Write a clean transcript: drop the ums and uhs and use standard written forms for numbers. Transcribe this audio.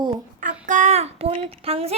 아까 본 방세.